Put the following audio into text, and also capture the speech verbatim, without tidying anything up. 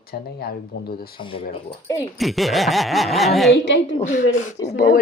ইচ্ছা নেই, আমি বন্ধুদের সঙ্গে বেরোবো। এই, এইটাই তুই ভেবে রেখেছিস না?